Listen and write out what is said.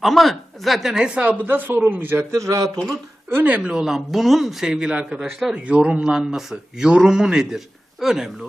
Ama zaten hesabı da sorulmayacaktır. Rahat olun. Önemli olan bunun sevgili arkadaşlar yorumlanması. Yorumu nedir? Önemli.